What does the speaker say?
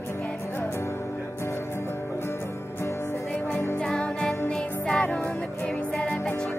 We can go. So they went down and they sat on the pier. He said, I bet you